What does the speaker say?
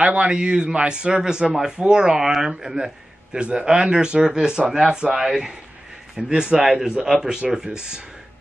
I want to use my surface of my forearm, and there's the undersurface on that side, and this side there's the upper surface.